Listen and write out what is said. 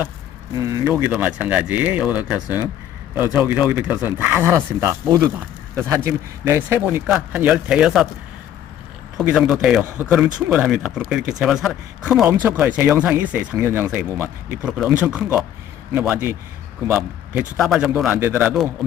여기도 마찬가지. 여기도 결승. 저기도 결승. 다 살았습니다. 모두 다. 그래서 한 지금 내가 세 보니까 한 15포기 정도 돼요. 그러면 충분합니다. 브로콜리 이렇게 제발 크면 엄청 커요. 제 영상이 있어요. 작년 영상에 보면 이 브로콜리 엄청 큰 거. 완전히 그 막 배추 따발 정도는 안 되더라도.